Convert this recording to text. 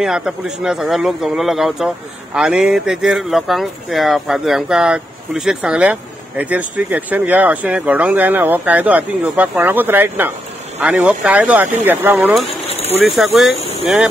आतां पुलीस स्टेशनार सगळे लोक जमलेलो गांवचो आनी तेचेर लोकांक आमकां पुलिशेक सांगल्या हेचेर स्ट्रिक्ट एक्शन घ्या, अशें घडोवंक जायना. हो कायदो हातीन घेवपाक कोणाकूच रायट ना आनी हो कायदो हातीन घेतला म्हणून पुलिसाकूय हें.